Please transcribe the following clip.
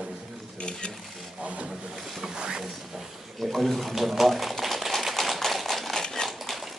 생각이 들었고요. 마음 편하게 봐주시면 감사하겠습니다. 예, 와주셔서 감사합니다.